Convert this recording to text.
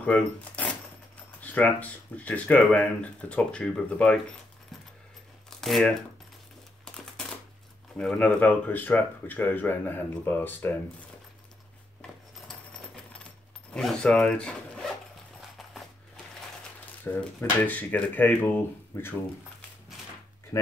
Velcro straps which just go around the top tube of the bike. Here we have another Velcro strap which goes around the handlebar stem. Inside, so with this you get a cable which will